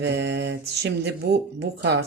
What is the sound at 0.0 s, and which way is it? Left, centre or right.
Speech, right.